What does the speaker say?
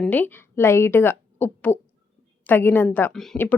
లైట్గా ఉప్పు తగినంత. ఇప్పుడు.